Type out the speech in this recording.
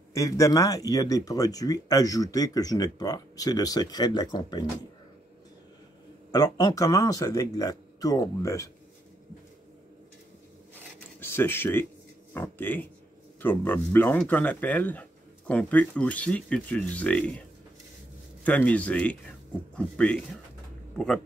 Évidemment, il y a des produits ajoutés que je n'ai pas. C'est le secret de la compagnie. Alors, on commence avec la tourbe séchée, OK, tourbe blonde qu'on appelle, qu'on peut aussi utiliser, tamiser ou couper pour